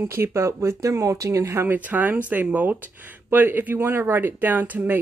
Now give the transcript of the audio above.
Keep up with their molting and how many times they molt, but if you want to write it down to make